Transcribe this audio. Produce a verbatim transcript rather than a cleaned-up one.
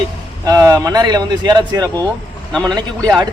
ஆஹ், மன்னாரியில் வந்து சியாரத் செய்கிறப்பவும் நம்ம நினைக்கக்கூடிய அடுத்த.